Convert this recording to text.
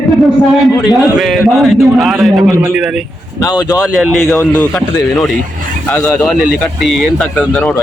ನೋಡಿ, ನಾವೇ ತಾರಾಯಿ ತಗೊಂಡು ಬಂದಿದ್ದಾನೆ. ನಾವು ಜಾಲಿಯಲ್ಲಿ ಈಗ ಒಂದು ಕಟ್ಟುತ್ತೇವೆ ನೋಡಿ. ಆಗ ಜಾಲಿಯಲ್ಲಿ ಕಟ್ಟಿ ಎಂತಾಗ್ತದೆ ಅಂತ ನೋಡುವ.